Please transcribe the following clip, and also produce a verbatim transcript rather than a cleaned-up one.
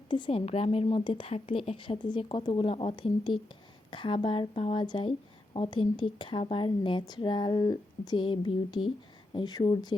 দেখতেছেন, গ্রামের মধ্যে থাকলে একসাথে যে কতগুলো অথেন্টিক খাবার পাওয়া যায়, অথেন্টিক খাবার, ন্যাচারাল যে বিউটি, সূর্যের।